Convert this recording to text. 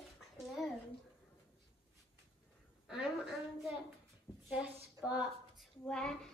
Clue. I'm under the spot where